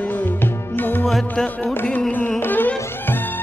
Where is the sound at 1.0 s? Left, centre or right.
Centre.